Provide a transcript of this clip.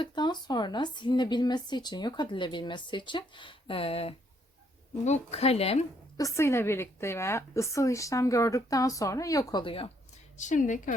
Sonra silinebilmesi için, yok edilebilmesi için bu kalem ısıyla birlikte veya ısıl işlem gördükten sonra yok oluyor. Şimdi.